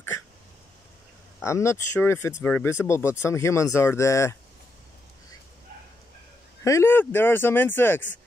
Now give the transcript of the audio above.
I'm not sure if it's very visible, but some humans are there. Hey look, there are some insects.